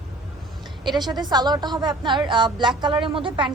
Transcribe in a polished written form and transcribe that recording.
এটার সাথে সালোয়ারটা হবে আপনার ব্ল্যাক কালারের মধ্যে, প্যান্ট।